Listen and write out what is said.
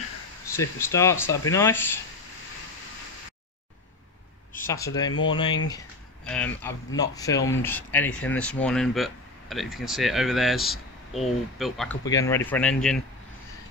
See if it starts, that'd be nice. Saturday morning. I've not filmed anything this morning, but I don't know if you can see it over there. It's all built back up again, ready for an engine.